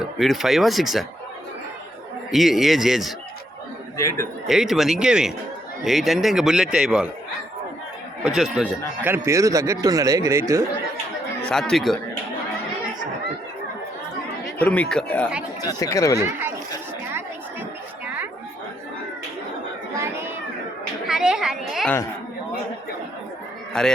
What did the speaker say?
వీడు 5 6? ఈ ఏజ్ 8. మరి ఇంకేమి 8 అంటే ఇంకా బుల్లెట్ అయిపోవాలి. వచ్చేస్తుంది వచ్చే. కానీ పేరు తగ్గట్టున్నాడే, గ్రేట్ సాత్విక్. మరి మీకు స్టిక్కర్ ఇవ్వలేదు. హరే కృష్ణ కృష్ణ కృష్ణ హరే హరే. హరే.